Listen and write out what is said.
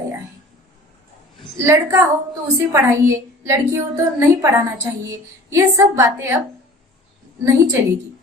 गया है। लड़का हो तो उसे पढ़ाइए, लड़की हो तो नहीं पढ़ाना चाहिए, ये सब बातें अब नहीं चलेगी।